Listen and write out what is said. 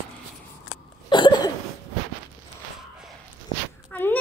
అన్ని.